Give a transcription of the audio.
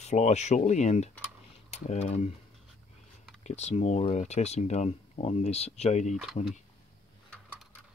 Fly shortly and get some more testing done on this JD20.